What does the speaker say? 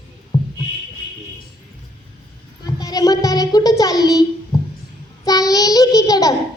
म्हातारे म्हातारे, कुठं चालली? चालली लेकीकडं.